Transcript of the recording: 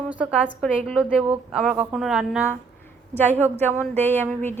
সমস্ত কাজ করে এগুলো দেবো, আবার কখনো রান্না, যাই হোক যেমন দেই আমি ভিডিও।